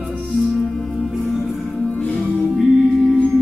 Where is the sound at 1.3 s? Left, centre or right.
Centre.